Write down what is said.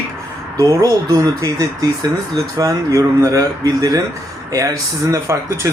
Doğru olduğunu teyit ettiyseniz lütfen yorumlara bildirin. Eğer sizin de farklı çözüm